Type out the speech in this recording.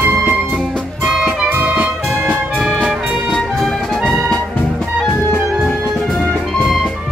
(no speech)